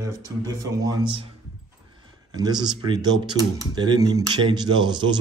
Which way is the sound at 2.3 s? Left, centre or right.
Centre.